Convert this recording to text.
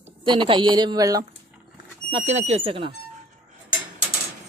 ഇതെന്നെ കയ്യിലും വെള്ളം നക്കി നക്കി വെച്ചേക്കണ.